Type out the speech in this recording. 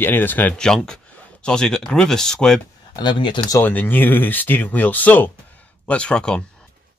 Any of this kind of junk. So obviously I can remove this squib and then we can get to installing the new steering wheel. So let's crack on.